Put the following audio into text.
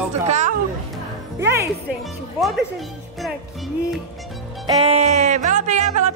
Do carro. E é isso, gente. Vou deixar a gente por aqui. Vai lá pegar, vai lá.